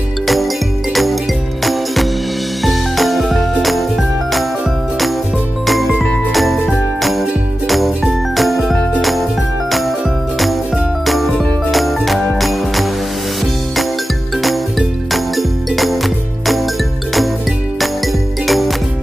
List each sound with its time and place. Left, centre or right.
1.6 s music: centre
6.3 s jingle: centre
7.0 s music: centre
9.7 s jingle: centre
11.1 s music: centre
14.4 s music: centre
17.7 s music: centre